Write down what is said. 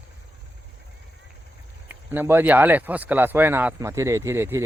અને બધી હાલે ફર્સ્ટ ક્લાસ હોય એના હાથમાં, ધીરે ધીરે ધીરે.